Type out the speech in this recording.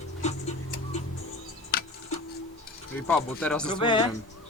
No i pa, bo teraz Gruby? zasłoniłem.